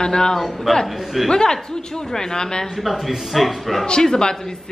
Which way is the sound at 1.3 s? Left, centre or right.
Left.